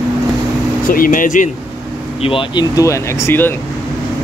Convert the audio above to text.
So imagine you are into an accident.